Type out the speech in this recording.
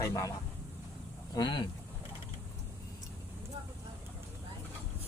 Kay mama.